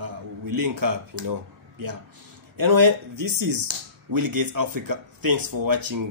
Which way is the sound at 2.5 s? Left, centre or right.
Right.